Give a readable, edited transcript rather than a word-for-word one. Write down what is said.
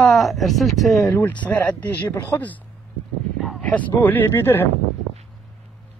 أرسلت الولد الصغير عندي يجيب الخبز، حسبوه ليه بدرهم.